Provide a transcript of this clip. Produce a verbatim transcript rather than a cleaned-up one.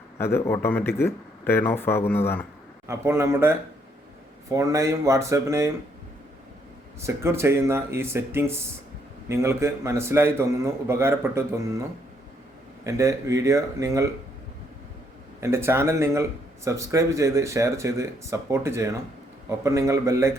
അത് automatic turn of ആകുന്നതാണ്. അപ്പോൾ നമ്മുടെ ഫോണിനെയും വാട്സാപ്പിനെയും സെക്യൂർ ചെയ്യുന്ന ഈ സെറ്റിങ്സ് നിങ്ങൾക്ക് മനസ്സിലായി തോന്നുന്നു, ഉപകാരപ്പെട്ടു തോന്നുന്നു. എൻ്റെ വീഡിയോ നിങ്ങൾ, എൻ്റെ ചാനൽ നിങ്ങൾ സബ്സ്ക്രൈബ് ചെയ്ത്, ഷെയർ ചെയ്ത് സപ്പോർട്ട് ചെയ്യണം. ഒപ്പം നിങ്ങൾ ബെല്ലൈക്കൺ.